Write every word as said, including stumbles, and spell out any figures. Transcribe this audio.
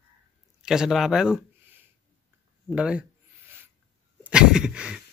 कैसे डरा पाए तू? डरे।